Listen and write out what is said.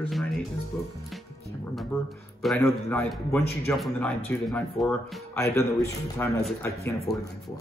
There's a 9.8 in this book. I can't remember, but I know the 9, once you jump from the 9.2 to 9.4, I had done the research at the time, and I was like, I can't afford a 9.4.